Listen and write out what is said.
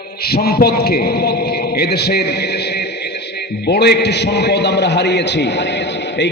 সম্পদকে, এদেশের বড় একটি সম্পদ আমরা হারিয়েছি। এই।